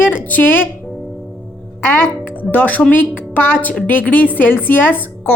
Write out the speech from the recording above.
চেয়ে 1.5 degree Celsius.